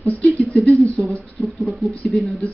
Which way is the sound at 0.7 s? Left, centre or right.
Right.